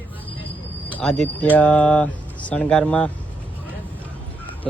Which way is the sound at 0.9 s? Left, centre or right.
Centre.